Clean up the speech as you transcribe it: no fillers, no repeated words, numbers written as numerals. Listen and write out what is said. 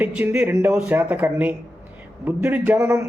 ఇచ్చింది రెండవ శాతకర్ణి. బుద్ధుడి జననం.